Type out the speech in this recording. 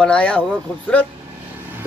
बनाया हुआ खूबसूरत।